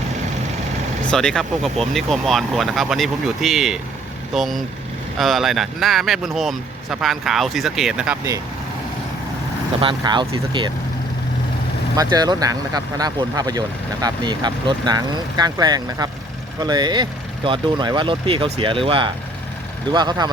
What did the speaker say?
สวัสดีครับพบกับผมนิคมออนทัวร์นะครับ วันนี้ผมอยู่ที่ตรงอะไรนะหน้าแม่บุญโฮมสะพานขาวศรีสะเกษนะครับนี่ สะพานขาวศรีสะเกษ มาเจอรถหนังนะครับธนพลภาพยนตร์นะครับนี่ครับรถหนังกลางแปลงนะครับ ก็เลยเอ๊ะจอดดูหน่อยว่ารถพี่เขาเสียหรือว่า เขาทำ